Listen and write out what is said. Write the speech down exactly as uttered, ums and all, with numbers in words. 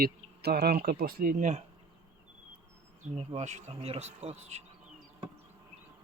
І та рамка последня. Не бачу, там є розплод.